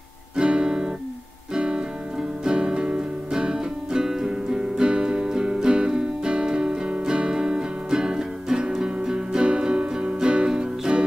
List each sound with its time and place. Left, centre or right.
0.4 s guitar: centre
1.5 s music: centre